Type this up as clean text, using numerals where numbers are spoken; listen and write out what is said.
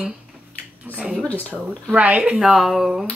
Okay. So we were just told. Right. No.